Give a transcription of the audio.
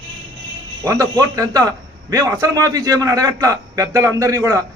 100 కోట్లు ఎంత? మేము అసలు మాఫీ చేయమని అడగట్లా పెద్దలందరినీ కూడా.